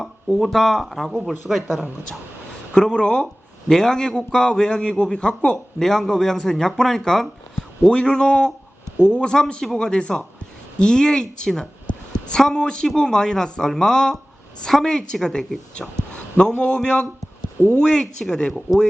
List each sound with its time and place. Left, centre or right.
0.0 s speech: centre
2.7 s a man's voice: centre
16.1 s a man's voice: left